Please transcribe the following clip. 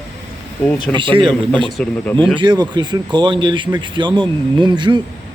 Oğul çanaklarını Bir şey yapıyor. yumurtlamak zorunda kalıyor. Mumcuya bakıyorsun, kovan gelişmek istiyor ama mumcu.